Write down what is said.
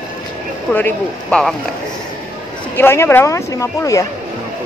10.000 bawang guys. Sekilonya berapa, Mas? 50 ya?